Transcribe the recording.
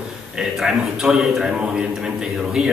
Traemos historia y traemos evidentemente ideología.